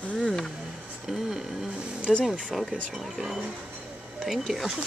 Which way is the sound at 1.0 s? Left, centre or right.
Centre.